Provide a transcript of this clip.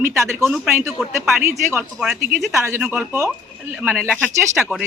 আমি তাদেরকে অনুপ্রাণিত করতে পারি যে গল্প পড়াতে গিয়ে যে তারা যেন গল্প মানে লেখার চেষ্টা করে।